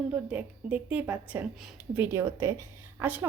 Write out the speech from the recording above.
সুন্দর দেখতেই পাচ্ছেন ভিডিওতে। আসলে।